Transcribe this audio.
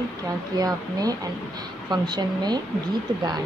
क्या किया? अपने फंक्शन में गीत गाए।